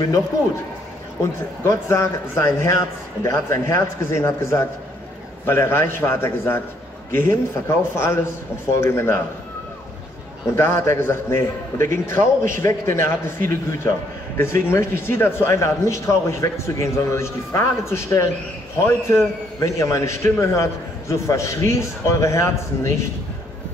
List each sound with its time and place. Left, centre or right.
1.2 s a man's voice: left
10.4 s a man's voice: left